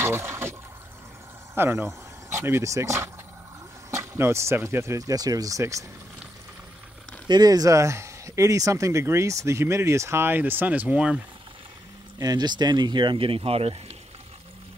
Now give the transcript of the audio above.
4. I don't know. Maybe the 6th. No, it's the 7th. Yesterday was the 6th. It is 80-something degrees. The humidity is high. The sun is warm. And just standing here, I'm getting hotter.